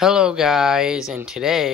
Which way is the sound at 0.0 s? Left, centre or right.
Centre.